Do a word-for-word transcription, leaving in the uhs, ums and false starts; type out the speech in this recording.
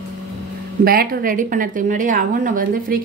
Batter ready பண்ணுறதுக்கு முன்னாடி அவனை வந்து ஃப்ரீ.